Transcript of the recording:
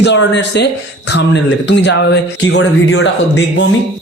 ধরনের সে থাম্বনেল দেবে। তুমি যাবে কি করে ভিডিওটা দেখবো আমি?